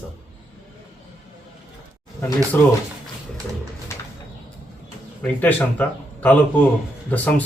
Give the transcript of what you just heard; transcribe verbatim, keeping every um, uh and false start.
ನನ್ನ ಹೆಸರು ವೆಂಕಟೇಶ್ ಅಂತ, ತಾಲೂಕು ದಸಂ.